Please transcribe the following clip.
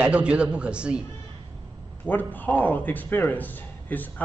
来都觉得不可思议。 What Paul experienced is